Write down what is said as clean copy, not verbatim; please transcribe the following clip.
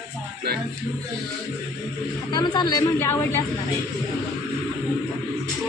नाही. आता मग चाललंय म्हणजे आवडले असणार आहे.